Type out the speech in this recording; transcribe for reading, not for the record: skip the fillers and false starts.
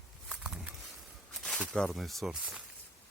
Шикарний сорт.